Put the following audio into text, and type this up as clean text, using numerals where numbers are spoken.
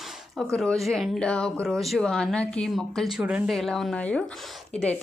ఒకరోజు ఎండ, ఒకరోజు వానకి మొక్కలు చూడండి ఎలా ఉన్నాయో. ఇదైతే.